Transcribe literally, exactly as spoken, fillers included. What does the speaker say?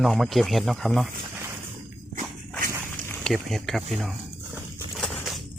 น้องมาเก็บเห็ดเนาะครับเนาะ เก็บเห็ดครับพี่น้อง